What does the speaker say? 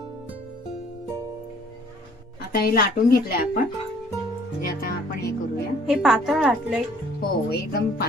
आता हे लाटून घेतलंय आपण, म्हणजे आता आपण हे करूया. हे पातळ लाटलंय. हो, एकदम.